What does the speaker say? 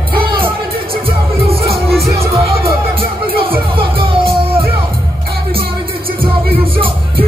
Everybody get your W's up. Get your W's up. Yo, everybody get your W's up.